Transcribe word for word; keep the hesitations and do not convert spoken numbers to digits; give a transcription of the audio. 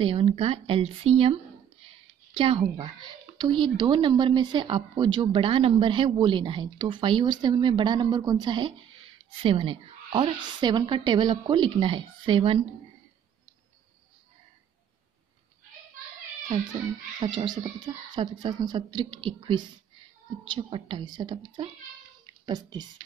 Seven का L C M क्या होगा? तो ये दो नंबर में से आपको जो बड़ा नंबर है वो लेना है। तो फाइव और सेवन में बड़ा नंबर कौन सा है? सेवन है। और सेवन का टेबल आपको लिखना है। सेवन सात सात चार सात पचास सात एक सात नौ सात त्रिक इक्कीस, चौक अट्ठाईस, सात पचास पस्तीस।